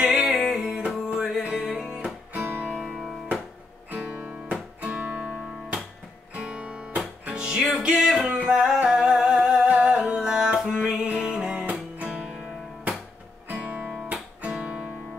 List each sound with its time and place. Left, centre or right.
0.2 s music: centre
2.3 s music: right
2.8 s music: centre
6.3 s music: centre
8.2 s music: right
13.5 s music: right
14.4 s guitar: right